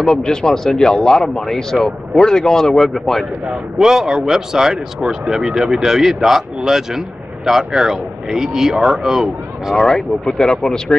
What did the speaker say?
Some of them just want to send you a lot of money, so where do they go on the web to find you? Well, our website is, of course, www.legend.aero, A-E-R-O. All right, we'll put that up on the screen.